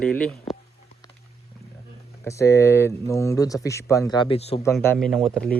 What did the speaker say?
Lily. Kasi nung doon sa fish pond, grabe, sobrang dami ng water lily.